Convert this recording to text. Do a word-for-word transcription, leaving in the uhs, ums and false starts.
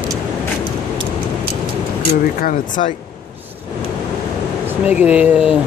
It's gonna be kind of tight. Let's make it uh,